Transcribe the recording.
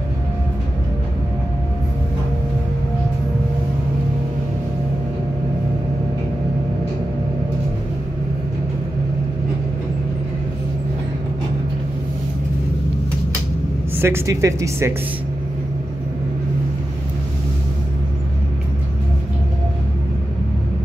6056.